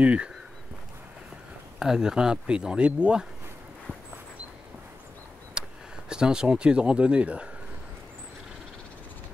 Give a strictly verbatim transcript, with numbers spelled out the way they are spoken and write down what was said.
À grimper dans les bois. C'est un sentier de randonnée là.